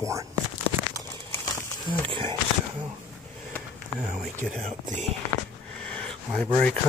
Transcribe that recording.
Warren. Okay, so now we get out the library card.